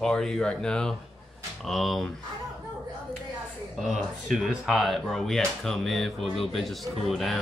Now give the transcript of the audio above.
Party right now. Shoot, it's hot, bro. We had to come in for a little bit just to cool down.